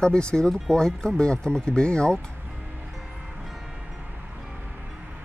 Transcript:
Cabeceira do córrego também, ó. Estamos aqui bem alto.